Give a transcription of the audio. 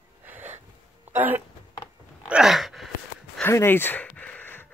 Who needs?